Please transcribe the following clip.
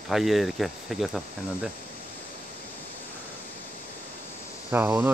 바위에 이렇게 새겨서 했는데, 자, 오늘.